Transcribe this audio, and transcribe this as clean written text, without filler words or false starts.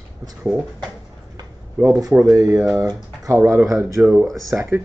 That's cool. Well before they Colorado had Joe Sakic.